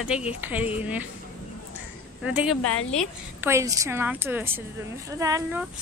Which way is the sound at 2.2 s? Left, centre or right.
Centre.